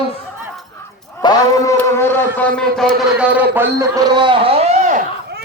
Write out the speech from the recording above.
పావులూరు వీరస్వామి చౌదరి గారు బల్లి కుర్వాహ.